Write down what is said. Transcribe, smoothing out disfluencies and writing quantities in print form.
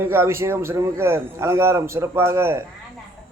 அபிஷேகம், சிறமிக்க அலங்காரம் சிறப்பாக.